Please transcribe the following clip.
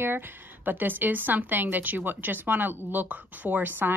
But this is something that you just want to look for signs.